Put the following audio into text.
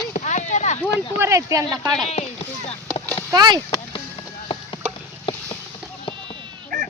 दोन पोर आहेत, त्यांना काढा. काय?